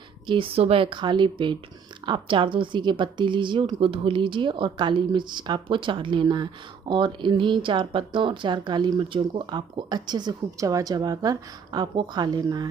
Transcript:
कि सुबह खाली पेट आप 4 तुलसी के पत्ती लीजिए, उनको धो लीजिए और काली मिर्च आपको 4 लेना है और इन्हीं 4 पत्तों और 4 काली मिर्चों को आपको अच्छे से खूब चबा चबा कर आपको खा लेना है।